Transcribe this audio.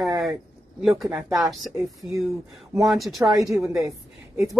looking at that if you want to try doing this. It's